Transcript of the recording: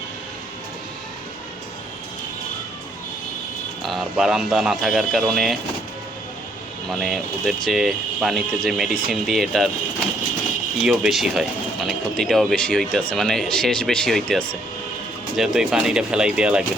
আর বারান্দা না থাকার কারণে মানে ওদের যে পানিতে যে মেডিসিন দিয়ে এটার ইও বেশি হয়, মানে ক্ষতিটাও বেশি হইতে আছে, মানে শেষ বেশি হইতে আছে, যেহেতু এই পানিটা ফেলাই দেওয়া লাগে।